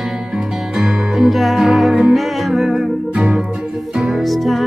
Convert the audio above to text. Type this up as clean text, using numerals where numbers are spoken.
And I remember the first time.